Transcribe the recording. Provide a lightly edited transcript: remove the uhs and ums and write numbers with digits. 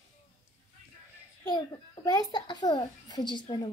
Hey, where's the other fidget spinner?